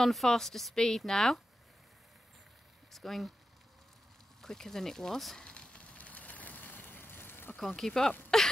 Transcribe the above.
On faster speed now. It's going quicker than it was. I can't keep up.